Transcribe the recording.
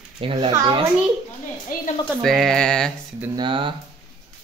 ꯌꯦꯡꯍꯜꯂꯛꯑꯒꯦ꯫ ꯍꯥꯎꯔꯅꯤ꯫ ꯑꯩ ꯅꯝꯃꯛꯀꯅꯨ꯫ ꯁꯦ, ꯁꯤꯗꯅ꯫